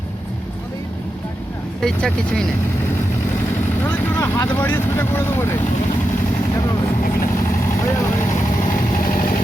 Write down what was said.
ইচ্ছা কিছুই নেই। হাত বাড়িয়ে সোজা করে দেবো রে। কেন? হয়ে যাবে, হয়ে যাবে।